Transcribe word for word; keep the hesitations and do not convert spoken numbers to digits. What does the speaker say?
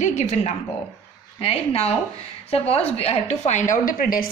The given number. Right now, suppose I have to find out the predecessor.